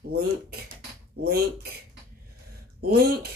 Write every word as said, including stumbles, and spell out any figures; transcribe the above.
Link, link, link.